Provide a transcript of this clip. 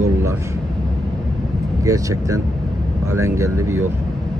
Yollar gerçekten alengelli bir yol.